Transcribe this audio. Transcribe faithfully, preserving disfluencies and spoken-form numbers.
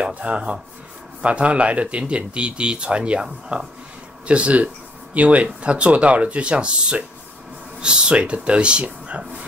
他哈，把他来的点点滴滴传扬哈，就是因为他做到了，就像水，水的德性哈。